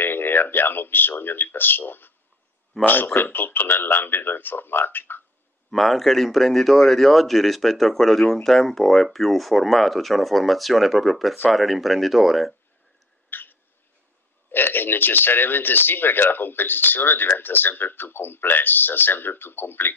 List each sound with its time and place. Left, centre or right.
0.0 s speech: left
5.7 s speech: centre
13.3 s a sound: left
14.5 s speech: left